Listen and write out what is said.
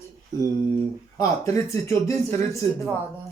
А, 31, 32. Да.